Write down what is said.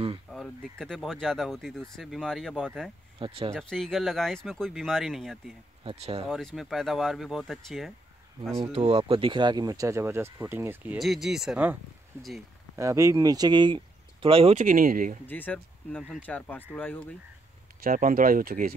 और दिक्कतें बहुत ज़्यादा होती थी, उससे बीमारियां बहुत हैं। अच्छा। जब से ईगल लगाए इसमें कोई बीमारी नहीं आती है। अच्छा। और इसमें पैदावार भी बहुत अच्छी है। तो आपको दिख रहा है कि मिर्चा ज़बरदस्त फ्रूटिंग इसकी है। जी जी सर। हाँ जी। अभी मिर्चे की तुड़ाई हो चुकी नहीं है? जी sir, lump sum 4-5 तुड़ाई हो गई। 4-5 तुड़ाई हो चुकी है।